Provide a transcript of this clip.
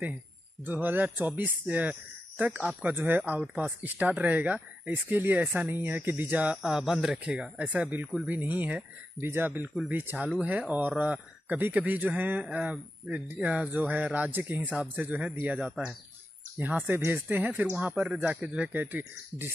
हैं। 2024 तक आपका जो है आउटपास स्टार्ट रहेगा। इसके लिए ऐसा नहीं है कि वीज़ा बंद रखेगा, ऐसा बिल्कुल भी नहीं है। वीज़ा बिल्कुल भी चालू है और कभी कभी जो है राज्य के हिसाब से जो है दिया जाता है। यहाँ से भेजते हैं, फिर वहाँ पर जाके जो है।